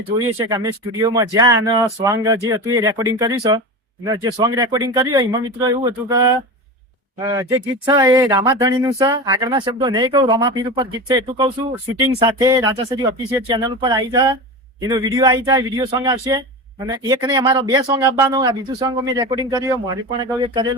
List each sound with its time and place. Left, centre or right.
0.2 s speech: centre